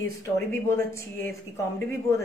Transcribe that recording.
Story भी बहुत अच्छी है, इसकी कॉमेडी भी बहुत।